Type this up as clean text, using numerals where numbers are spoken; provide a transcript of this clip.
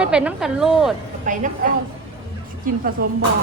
ไปน้ำกันโลด ไปน้ำกัน กินผสมบอ